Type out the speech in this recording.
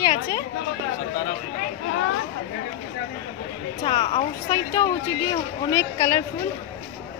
আছে। আচ্ছা, আউটসাইডটাও হচ্ছে গিয়ে অনেক কালারফুল।